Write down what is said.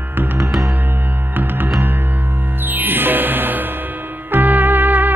(no speech)